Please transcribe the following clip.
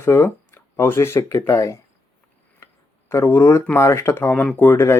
पावसाची शक्यता आहे. तर उर्वरित महाराष्ट्रात हवामान कोरडे राहील.